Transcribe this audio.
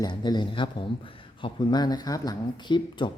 แหลมได้เลยนะครับผมขอบคุณมากนะครับ หลังคลิปจบ